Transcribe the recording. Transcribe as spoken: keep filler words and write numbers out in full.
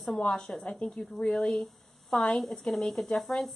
Some washes. I think you'd really find it's gonna make a difference.